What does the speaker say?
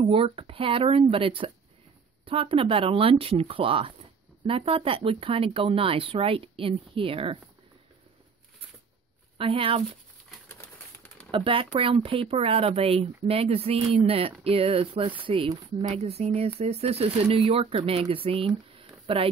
Work pattern, but it's talking about a luncheon cloth. And I thought that would kind of go nice right in here. I have a background paper out of a magazine that is, let's see, what magazine is this? This is a New Yorker magazine, but I